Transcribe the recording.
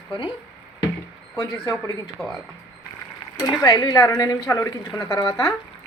కొని కొంచెం సేపు ఉడికించుకోవాలి. ఉల్లిపాయలు ఇలా 2 నిమిషాలు ఉడికించుకున్న తర్వాత.